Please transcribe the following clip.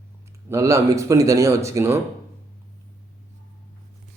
நல்லா மிக்ஸ் பண்ணி தனியாக வச்சுக்கணும்.